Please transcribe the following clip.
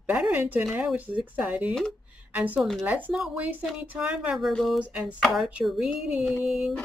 Better internet, which is exciting. And so let's not waste any time, my Virgos, and start your reading.